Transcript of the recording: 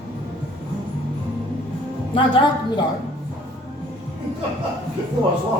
난 장학입니다. 이거 맛있어.